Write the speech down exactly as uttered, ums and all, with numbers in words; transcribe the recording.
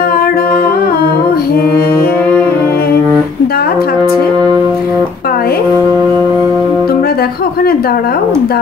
দাঁড়াও হে, দা থাকছে পায়ে, তোমরা দেখো ওখানে দাঁড়াও। দা।